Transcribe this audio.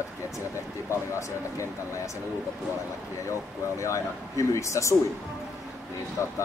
Että siinä tehtiin paljon asioita kentällä ja sen ulkopuolellakin ja joukkue oli aina hymyissä suin. Niin.